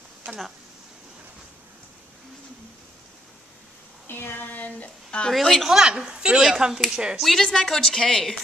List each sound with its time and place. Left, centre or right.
4.1 s speech: left
5.3 s a woman's voice: centre
5.7 s speech: centre
7.4 s speech: centre